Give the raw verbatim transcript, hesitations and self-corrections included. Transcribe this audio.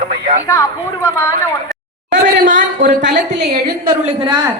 மிக அபூர்வமான ஒன்று. சிவபெருமான் ஒரு தலத்திலே எழுந்தருளுகிறார்.